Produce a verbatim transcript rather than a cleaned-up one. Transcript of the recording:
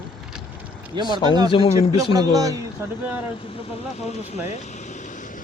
ఏం అర్థం సౌండ్స్ ఏమో వినిపిస్తున్నాయి బాబు. ఈ చనిపోయారని చెప్పినప్పుడల్లా సౌండ్స్ వస్తున్నాయి.